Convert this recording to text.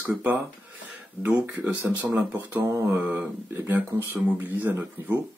Pas. Donc ça me semble important eh bien qu'on se mobilise à notre niveau.